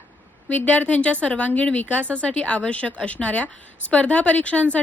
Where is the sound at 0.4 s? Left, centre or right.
Left.